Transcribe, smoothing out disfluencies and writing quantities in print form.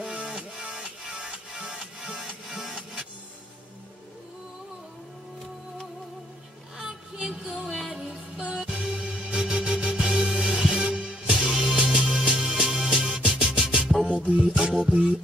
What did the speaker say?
I'ma be.